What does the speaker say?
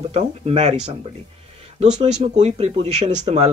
बताऊं, Mary somebody. दोस्तों इसमें कोई प्रीपोजिशन इस्तेमाल।